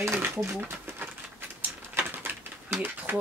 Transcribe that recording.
Il est trop beau. Il est trop.